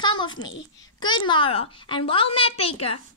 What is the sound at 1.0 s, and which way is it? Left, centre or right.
A woman's voice, centre.